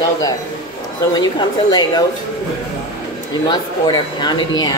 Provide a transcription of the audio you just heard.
So good. So when you come to Lagos, you must order pounded yam.